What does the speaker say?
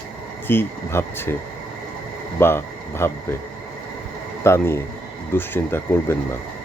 কি ভাবছে বা ভাববে তা নিয়ে দুশ্চিন্তা করবেন না।